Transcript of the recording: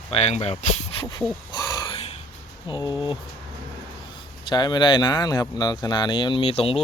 แปลงแบบ โอ้ ใช้ไม่ได้นานครับลักษณะนี้มันมีตรงรุ่น